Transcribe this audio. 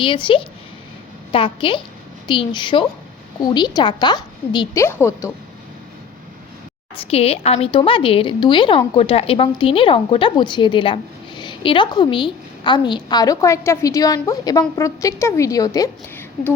দিয়েছি, তাকে 320 টাকা দিতে হতো। আজকে আমি তোমাদের দুয়ের অঙ্কটা এবং তিনের অঙ্কটা বুঝিয়ে দিলাম। এরকমই আমি আরও কয়েকটা ভিডিও আনবো এবং প্রত্যেকটা ভিডিওতে।